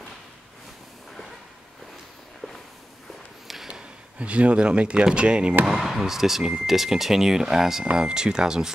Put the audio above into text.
As you know, they don't make the FJ anymore. It was discontinued as of 2004.